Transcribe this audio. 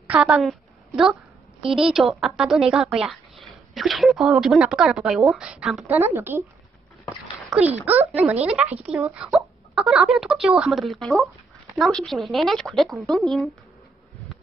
가방도 이리 줘. 아빠도 내가 할 거야. 이렇게 해놓고 기분 나쁠까 안 나쁠까요? 다음부터는 여기. 그리고 할머니는 다 해줄게요. 어? 아까랑 앞이랑 똑같죠? 한번 더 볼까요? 너무 심심해. 네네 초콜릿 공주님.